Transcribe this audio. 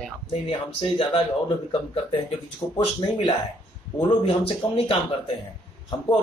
नहीं, हमसे ज्यादा और लोग भी कम करते हैं, जो जिसको पोस्ट नहीं मिला है वो लोग भी हमसे कम नहीं काम करते हैं। हमको।